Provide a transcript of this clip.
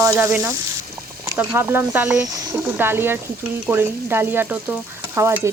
যাবে না। তা ভাবলাম তাহলে একটু ডালিয়ার খিচুড়ি করে নিই, ডালিয়াটা তো খাওয়া।